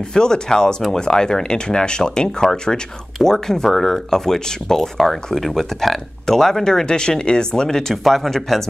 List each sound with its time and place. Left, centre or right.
0.1 s speech: centre
7.9 s speech: centre